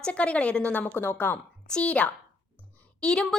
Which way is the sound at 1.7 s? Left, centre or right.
Left.